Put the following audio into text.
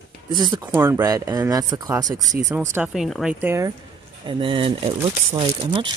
This is the cornbread, and that's the classic seasonal stuffing right there. And then it looks like, I'm not sure.